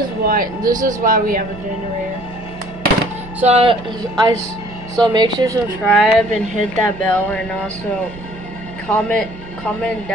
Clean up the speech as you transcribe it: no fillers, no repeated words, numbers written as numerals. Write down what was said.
This is why we have a generator. So make sure to subscribe and hit that bell, and also comment.